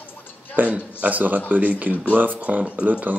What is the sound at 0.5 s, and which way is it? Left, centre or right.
Speech, right.